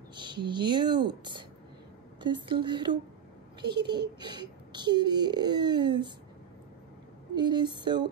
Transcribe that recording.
Cute this little bitty kitty is. It is so